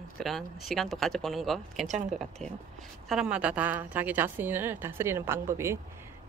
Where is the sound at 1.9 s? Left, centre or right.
Right.